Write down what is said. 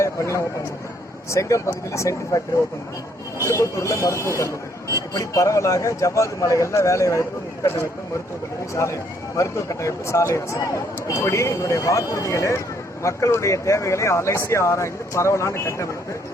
பள்ளிலாம் open பண்ணோம். செங்கம் பகுதியில் send factory open பண்ணோம். திருப்பத்தூரில் மருத்துவக் கல்லூரி, இப்படி பரவலாக ஜவ்வாது மலைகளில் வேலை வாய்ப்பு, உட்கட்டமைப்பு, மருத்துவக் கல்லூரி, சாலை, மருத்துவ கட்டமைப்பு, சாலை வசதி, இப்படி என்னுடைய வாக்குறுதிகளை மக்களுடைய தேவைகளை அலசி ஆராய்ந்து பரவலான கட்டமைப்பு.